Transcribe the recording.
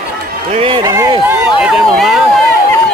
Muy bien, así. Ahí tenemos más.